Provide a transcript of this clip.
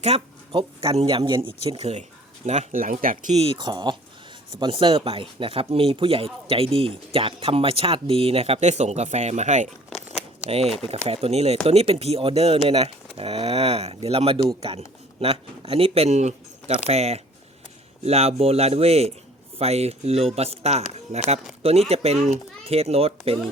ครับพบกันยามเย็นอีกเช่นเคยนะหลังจากที่ขอสปอนเซอร์ไปนะครับ มีผู้ใหญ่ใจดีจากธรรมชาติดีนะครับ ได้ส่งกาแฟมาให้ เอ้ยเป็นกาแฟตัวนี้เลย ตัวนี้เป็น pre-order ด้วยนะ เดี๋ยวเรามาดูกันนะ อันนี้เป็นกาแฟ ลาโบลาเวไฟโรบัสต้านะครับ ตัวนี้จะเป็น taste note เป็น